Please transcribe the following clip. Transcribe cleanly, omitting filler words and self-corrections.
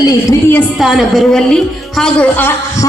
ದ್ವಿತೀಯ ಸ್ಥಾನ ಬರುವಲ್ಲಿ ಹಾಗೂ.